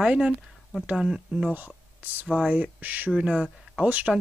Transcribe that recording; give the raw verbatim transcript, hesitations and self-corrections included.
Einen und dann noch zwei schöne Ausstanzierungen.